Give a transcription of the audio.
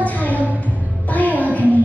Title, Bioalchemy.